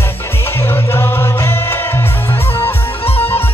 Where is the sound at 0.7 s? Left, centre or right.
Left.